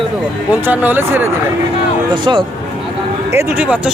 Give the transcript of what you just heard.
55 হলে ছেড়ে দেবেন। দর্শক, এই দুটি বাচ্চা।